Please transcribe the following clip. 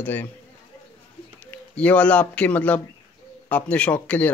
है। ये वाला आपके मतलब आपने शौक के लिए।